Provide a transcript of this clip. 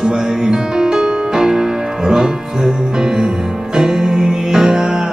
Way. We're okay.